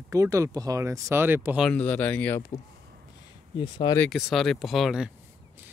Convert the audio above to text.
Total पहाड़ हैं, सारे पहाड़ नज़र आएंगे आपको, ये सारे के सारे पहाड़ हैं।